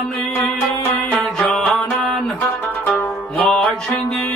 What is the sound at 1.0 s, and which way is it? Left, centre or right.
Music, centre.